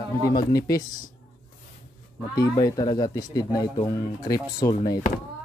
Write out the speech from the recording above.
Hindi magnipis. Matibay talaga, tested na itong Crypsol na ito.